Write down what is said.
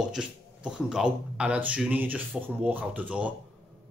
Just fucking go. And I'd sooner you just fucking walk out the door.